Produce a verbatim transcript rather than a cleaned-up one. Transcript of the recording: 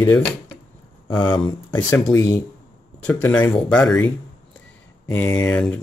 Negative. Um, I simply took the nine volt battery and